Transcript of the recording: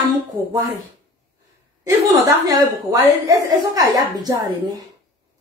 Mu ke owa rre. Even ọdafẹn iran vbe mu ke owa rre, eso ka ya gbija rre nẹ.